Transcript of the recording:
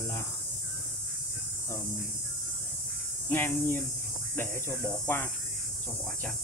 Là ngang nhiên để cho bỏ qua cho họ chặt.